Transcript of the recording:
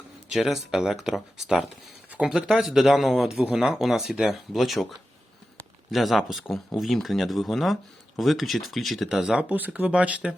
Через електростарт. В комплектацію до даного двигуна у нас йде блочок для запуску увімкнення двигуна, виключити, включити та запуск, як ви бачите.